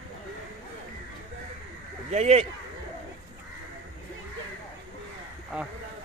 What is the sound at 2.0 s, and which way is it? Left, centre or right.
Speech, right.